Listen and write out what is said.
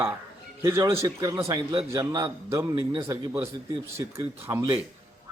हे ज्यावेळेस शेतकऱ्यांना सांगितलं, ज्यांना दम निघण्यासारखी परिस्थिती, शेतकरी थांबले.